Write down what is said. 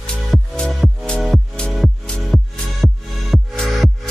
(no speech)